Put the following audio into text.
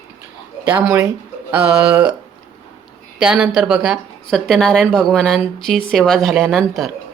त्यामुळे त्यानंतर बघा, सत्यनारायण भगवानांची सेवा झाल्यानंतर.